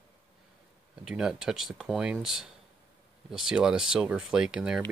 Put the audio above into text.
Do not touch the coins. You'll see a lot of silver flake in there, but